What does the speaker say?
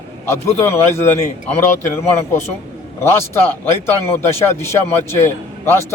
అద్భుతమైన రాజధాని అమరావతి నిర్మాణం కోసం రాష్ట్ర రైతాంగం దశ దిశ మార్చే రాష్ట్ర.